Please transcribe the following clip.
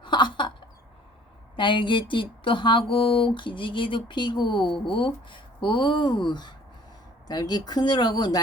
날개짓도 하고 기지개도 피고, 오, 날개 크느라고.